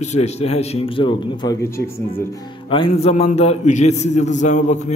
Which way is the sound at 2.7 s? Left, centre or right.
Left.